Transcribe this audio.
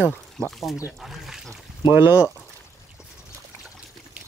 បាក់បងមើលលើ។